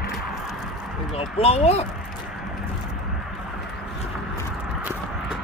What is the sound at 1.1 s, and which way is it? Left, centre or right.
Speech, left.